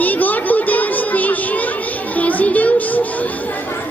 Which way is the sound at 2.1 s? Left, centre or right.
Left.